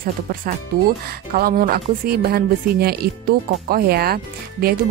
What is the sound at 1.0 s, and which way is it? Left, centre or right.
Speech, right.